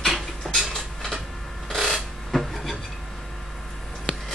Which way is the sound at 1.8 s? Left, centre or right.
Centre.